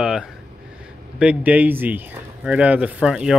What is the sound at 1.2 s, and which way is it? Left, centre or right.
Speech, centre.